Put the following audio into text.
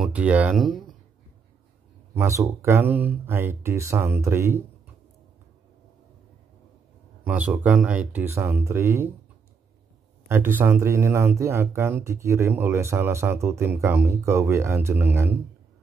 Kemudian masukkan ID santri. Masukkan ID santri. ID santri ini nanti akan dikirim oleh salah satu tim kami ke WA jenengan.